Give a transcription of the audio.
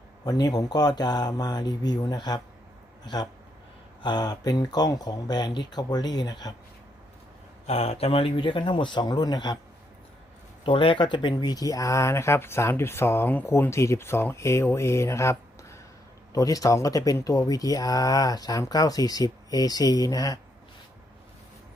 วันนี้ผมก็จะมารีวิวนะครับ เป็นกล้องของแบรนด์ Discovery นะครับ จะมารีวิวด้วยกันทั้งหมด 2 รุ่นนะครับ ตัวแรกก็จะเป็น VTR นะครับ32คูณ42 AOA นะครับ ตัวที่ 2 ก็จะเป็นตัว VTR 3940 AC นะฮะ